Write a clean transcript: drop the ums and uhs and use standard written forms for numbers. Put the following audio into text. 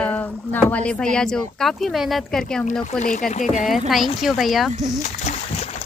नाव वाले भैया जो काफ़ी मेहनत करके हम लोग को लेकर के गए, thank you भैया।